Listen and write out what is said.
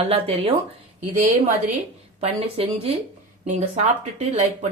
நல்லா தெரியும். இதே மாதிரி பண்ணி செஞ்சு நீங்கள் சாப்பிட்டுட்டு லைக்.